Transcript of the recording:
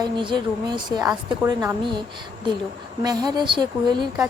নিজের রুমে এসে আস্তে করে নামিয়ে দিল। মেহের এসে কুহেলির কাছে।